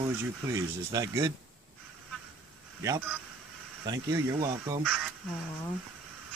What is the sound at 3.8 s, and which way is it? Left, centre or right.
Speech, centre.